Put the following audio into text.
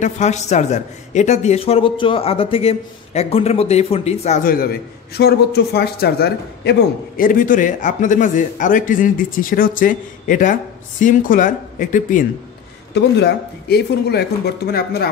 এটা fast charger, এটা দিয়ে সর্বোচ্চ আধা থেকে 1 ঘন্টার মধ্যে এই ফোনটি চার্জ হয়ে যাবে, সর্বোচ্চ ফাস্ট চার্জার। এবং এর ভিতরে আপনাদের মাঝে আরও একটি জিনিস দিচ্ছি, সেটা হচ্ছে এটা সিম খোলার একটি পিন। তো বন্ধুরা, এই ফোনগুলো এখন বর্তমানে আপনারা